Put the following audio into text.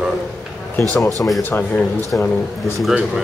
Can you sum up some of your time here in Houston? I mean, this season? Great, man.